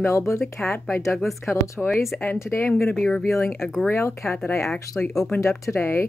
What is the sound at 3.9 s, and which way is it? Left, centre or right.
Speech, left.